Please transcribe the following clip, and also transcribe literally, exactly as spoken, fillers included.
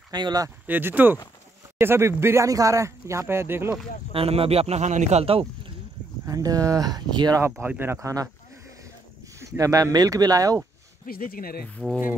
कहीं बोला ये जीतू, ये सब बिरयानी खा रहे हैं यहाँ पे, देख लो। एंड मैं अभी अपना खाना निकालता हूँ। एंड ये रहा भाई मेरा खाना, मैं मिल्क भी लाया हूँ। वो।